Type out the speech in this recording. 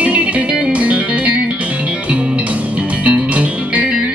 (no speech)